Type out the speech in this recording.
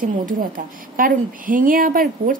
মধুরতা, কারণ ভেঙে আবার গড়।